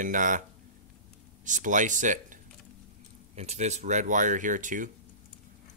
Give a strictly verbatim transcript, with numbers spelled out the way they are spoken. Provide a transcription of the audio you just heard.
uh, splice it into this red wire here too.